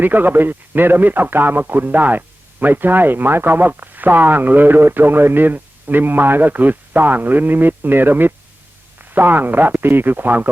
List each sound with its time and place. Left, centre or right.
0.0 s speech: right